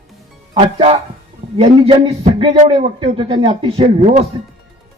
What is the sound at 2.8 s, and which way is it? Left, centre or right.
Speech, right.